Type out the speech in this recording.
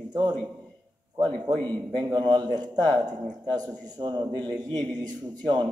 Genitori, quali poi vengono allertati nel caso ci sono delle lievi disfunzioni.